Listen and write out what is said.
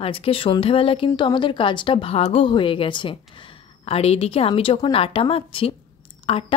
আজকে সন্ধেবেলা কিন্তু আমাদের কাজটা ভাগও হয়ে গেছে। আর এইদিকে আমি যখন আটা মাখছি, আটা